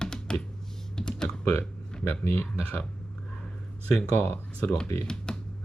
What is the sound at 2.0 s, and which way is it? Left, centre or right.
Speech, left.